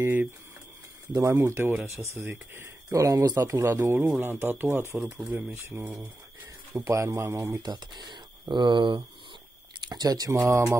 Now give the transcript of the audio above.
De mai multe ori, așa să zic. Eu l-am văzut atunci la 2 luni, l-am tatuat fără probleme și nu, după aia nu mai m-am uitat. Ceea ce m-a